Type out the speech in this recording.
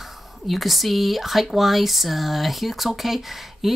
You can see height-wise, he looks okay.